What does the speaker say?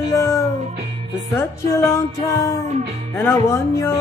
Love for such a long time, and I won your